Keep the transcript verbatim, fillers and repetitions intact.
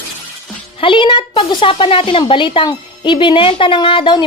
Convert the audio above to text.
Halina at pag-usapan natin ang balitang ibinenta na nga daw ni